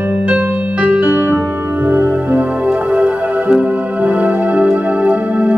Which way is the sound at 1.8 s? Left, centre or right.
Right.